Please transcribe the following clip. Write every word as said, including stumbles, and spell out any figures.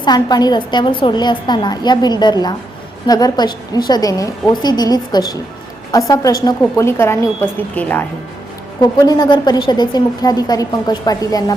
सांडपाणी रस्त्यावर सोडले असताना या बिल्डरला नगर परिषदेने ओसी दिलीच कशी, असा प्रश्न खोपोलीकरांनी उपस्थित केला आहे. खोपोली नगर परिषदेचे मुख्याधिकारी पंकज पाटील यांना.